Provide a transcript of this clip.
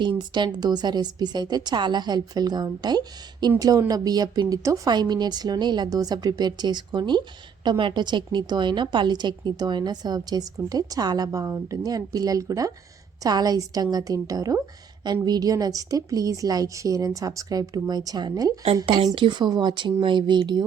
Instant dosa recipes అయితే చాలా హెల్ప్ఫుల్గా ఉంటాయి. ఇంట్లో ఉన్న బియ్య పిండితో 5 మినిట్స్లోనే ఇలా దోశ ప్రిపేర్ చేసుకొని టొమాటో చట్నీతో అయినా పల్లి చట్నీతో అయినా సర్వ్ చేసుకుంటే చాలా బాగుంటుంది. అండ్ పిల్లలు కూడా చాలా ఇష్టంగా తింటారు. అండ్ వీడియో నచ్చితే please like, share and subscribe to my channel. And thank you for watching my video.